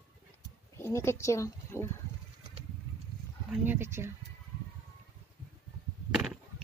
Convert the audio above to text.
Ini kecil. Pohonnya kecil.